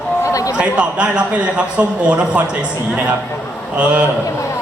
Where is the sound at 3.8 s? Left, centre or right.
Right.